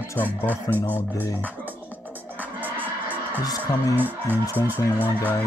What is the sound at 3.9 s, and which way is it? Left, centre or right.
Speech, right.